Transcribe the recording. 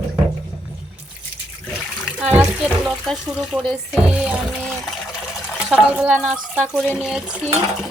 আর আজকের ব্লগটা শুরু করেছি আমি সকালবেলা নাস্তা করে নিয়েছি।